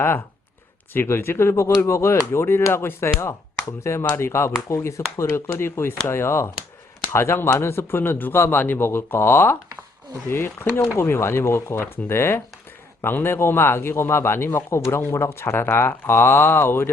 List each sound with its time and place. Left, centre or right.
0.9 s a man's voice: left